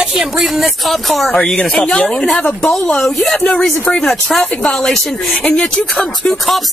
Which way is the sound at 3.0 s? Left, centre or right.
Centre.